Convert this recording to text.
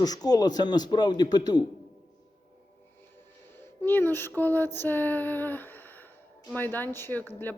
Школа — це насправді ПТУ. Ні, ну школа — це майданчик для.